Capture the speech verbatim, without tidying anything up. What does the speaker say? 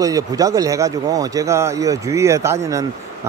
이제 부작을 해가지고 제가 이 주위에 다니는.